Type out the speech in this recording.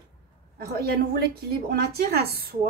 Alors, il y a à nouveau l'équilibre. On attire à soi.